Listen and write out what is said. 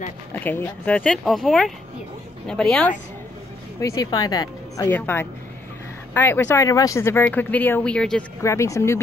Okay, so that's it? All four? Yes. Nobody else? Where do you see five at? Oh, you have five. All right, we're sorry to rush. This is a very quick video. We are just grabbing some new